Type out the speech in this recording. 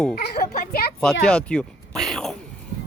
Pati atıyor. Pati atıyor.